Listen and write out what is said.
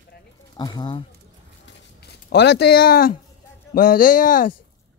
Ajá. Hola, tía. Buenos días.